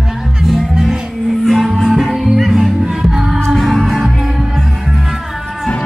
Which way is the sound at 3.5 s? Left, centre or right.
Centre.